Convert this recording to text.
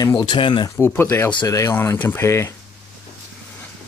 And we'll put the LCD on and compare.